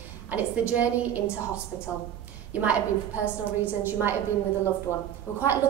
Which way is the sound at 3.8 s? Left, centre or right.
Right.